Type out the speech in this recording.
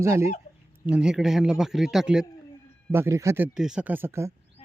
झाली आणि इकडे ह्यांना भाकरी टाकल्यात, भाकरी खात्यात ते सकाळ सकाळ.